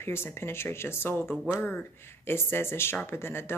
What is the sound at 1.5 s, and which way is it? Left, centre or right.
Speech, left.